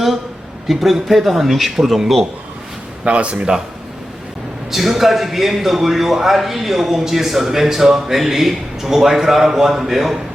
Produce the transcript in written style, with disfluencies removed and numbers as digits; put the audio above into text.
뒷브레이크 패드 한 60% 정도 남았습니다. 지금까지 BMW R1250 GS 어드벤처 랠리 중고 바이크를 알아보았는데요.